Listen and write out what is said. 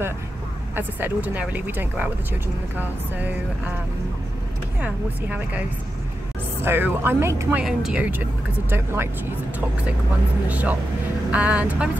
But as I said, ordinarily we don't go out with the children in the car, so yeah, we'll see how it goes. So I make my own deodorant because I don't like to use the toxic ones in the shop, and I was